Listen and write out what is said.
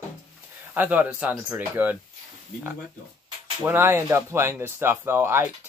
I thought it sounded pretty good. When I end up playing this stuff, though, I